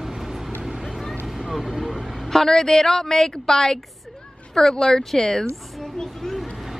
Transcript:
Hunter, they don't make bikes for lurches.